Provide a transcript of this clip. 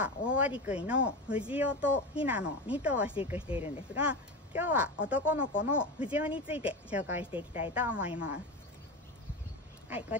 オオアリクイの藤尾とヒナの2頭を飼育しているんですが、今日は男の子の藤尾について紹介していきたいと思います。はい、こ